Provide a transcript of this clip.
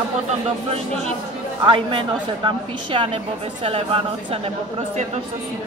A potom doplní a jméno se tam píše, anebo Veselé Vánoce, nebo prostě to, co si.